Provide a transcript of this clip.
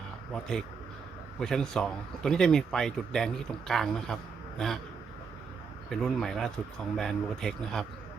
Vortex เวอร์ชัน2 ตัวนี้จะมีไฟจุดแดงที่ตรงกลางนะครับนะฮะ เป็นรุ่นใหม่ล่าสุดของแบรนด์ Vortex นะครับ